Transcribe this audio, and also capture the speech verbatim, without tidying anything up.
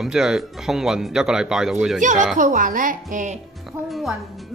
咁即係空運一個禮拜到嘅啫。之後咧，而家佢話咧誒空運。